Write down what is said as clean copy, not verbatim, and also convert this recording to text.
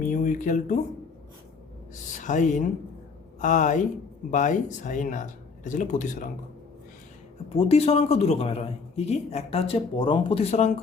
Mu equal to sine I by sine R, এটা ছিল প্রতিসরাঙ্ক। প্রতিসরাঙ্ক দু রকমের হয়, কী কী? একটা হচ্ছে পরম প্রতিসরাঙ্ক।